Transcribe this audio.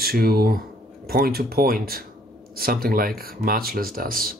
To point to point, something like Matchless does.